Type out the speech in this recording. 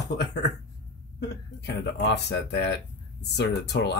Kind of to offset that. It's sort of the total